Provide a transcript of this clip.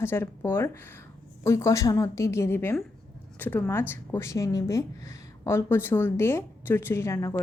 ভাজার পর ওই কষানোতেই দিয়ে দিবে ছোটো মাছ, কষিয়ে নেবে। অল্প ঝোল দিয়ে চচ্চড়ি রান্না করবে।